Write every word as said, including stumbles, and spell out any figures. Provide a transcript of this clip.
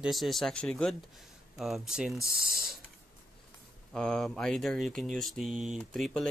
This is actually good, um, since um, either you can use the triple